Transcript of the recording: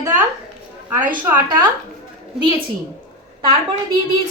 250 আটা দিয়েছি। তারপরে দিয়ে দিয়েছি।